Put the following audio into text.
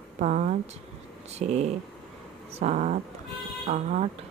5 6 7 8।